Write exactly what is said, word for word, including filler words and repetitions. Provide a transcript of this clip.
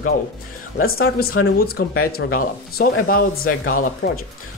Go. Let's start with Honeywood's competitor Gala. So about the Gala project.